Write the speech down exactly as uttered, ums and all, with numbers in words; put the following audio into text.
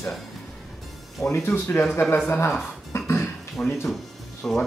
Only two students got less than half. Only two. So what